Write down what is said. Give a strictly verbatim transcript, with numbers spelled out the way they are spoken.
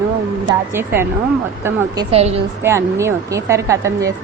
దాచేసాను. మొత్తం ఒకేసారి చూస్తే అన్నీ ఒకేసారి ఖతం చేస్తాను.